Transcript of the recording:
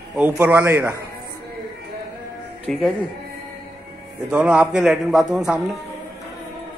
और ऊपर वाला ये रहा। ठीक है जी, ये दोनों आपके लैट्रिन बाथरूम सामने।